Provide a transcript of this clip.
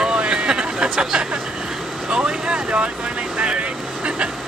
Oh, yeah. That's how she is. Oh, yeah, they're all going like that, right?